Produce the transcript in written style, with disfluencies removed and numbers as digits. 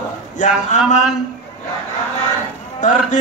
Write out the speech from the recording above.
Yang aman, tertib.